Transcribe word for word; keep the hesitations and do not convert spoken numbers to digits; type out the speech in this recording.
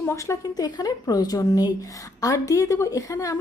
মশলা কিন্তু এখানে প্রয়োজন নেই। আর দিয়ে দেবো এখানে আমি।